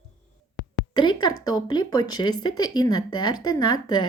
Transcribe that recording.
Три картоплі почистити і натерти на